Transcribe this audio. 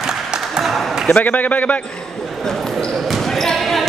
Get back, get back, get back, get back.